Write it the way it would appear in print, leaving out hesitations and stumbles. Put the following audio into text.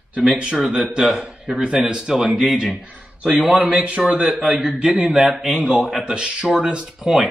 to make sure that everything is still engaging. So you want to make sure that you're getting that angle at the shortest point.